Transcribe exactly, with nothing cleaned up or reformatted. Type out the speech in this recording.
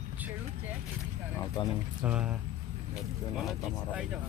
આવતા નહીં. હા. આવતા મારા.